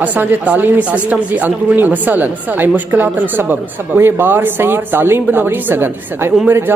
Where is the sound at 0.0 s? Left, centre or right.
Centre.